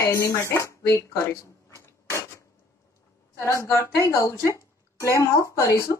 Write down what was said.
એની માટે વેઇટ કરીશું. સરસ ઘટ થઈ ગયું છે. ફ્લેમ ઓફ કરીશું.